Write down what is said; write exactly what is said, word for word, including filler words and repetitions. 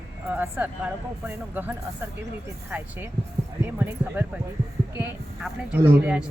અસર બાળકો ઉપર એનો ગહન અસર કેવી રીતે થાય છે એ મને ખબર પડી કે આપણે જે કરી રહ્યા છીએ.